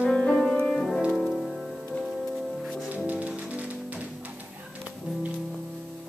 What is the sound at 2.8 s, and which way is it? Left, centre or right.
Music, right.